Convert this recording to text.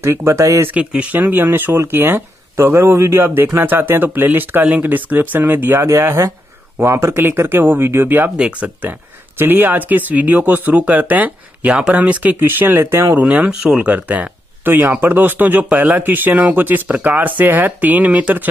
Trick बताई है, इसके क्वेश्चन भी हमने सोल्व किए हैं। तो अगर वो वीडियो आप देखना चाहते हैं तो प्लेलिस्ट का लिंक डिस्क्रिप्शन में दिया गया है, वहां पर क्लिक करके वो वीडियो भी आप देख सकते हैं। चलिए आज के इस वीडियो को शुरू करते हैं। यहाँ पर हम इसके क्वेश्चन लेते हैं और उन्हें हम सोल्व करते हैं। तो यहाँ पर दोस्तों जो पहला क्वेश्चन है वो कुछ इस प्रकार से है। 3 मित्र